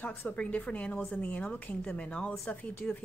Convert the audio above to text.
Talks about bringing different animals in the animal kingdom and all the stuff he'd do if he